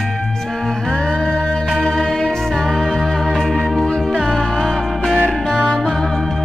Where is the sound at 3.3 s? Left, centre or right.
Centre.